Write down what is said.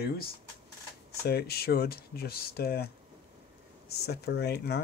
So it should just separate now.